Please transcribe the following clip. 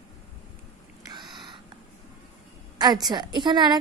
আচ্ছা, এখানে আর।